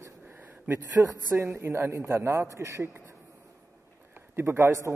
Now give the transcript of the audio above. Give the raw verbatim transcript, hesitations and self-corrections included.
Mit vierzehn in ein Internat geschickt. Die Begeisterung